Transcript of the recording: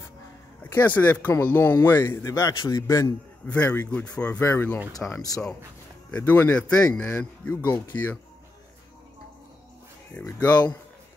I can't say they've come a long way. They've actually been very good for a very long time. So they're doing their thing, man. You go, Kia. Here we go.